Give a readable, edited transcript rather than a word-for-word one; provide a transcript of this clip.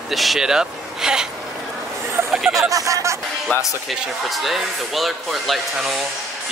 The shit up. Okay guys, last location for today, the Weller Court Light Tunnel.